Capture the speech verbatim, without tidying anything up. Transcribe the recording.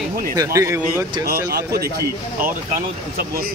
उन्होंने आंखों देखी और कानों सब।